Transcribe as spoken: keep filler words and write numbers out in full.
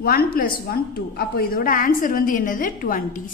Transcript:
One plus one two. அப்போ இதோட answer வந்து என்னது? டுவெண்ட்டி.